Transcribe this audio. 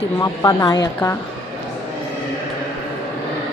Thimmappa Nayaka.